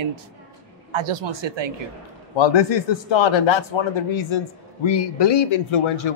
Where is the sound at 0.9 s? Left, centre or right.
Right.